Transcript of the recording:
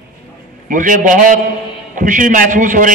मुझे बहुत खुशी महसूस हो रही।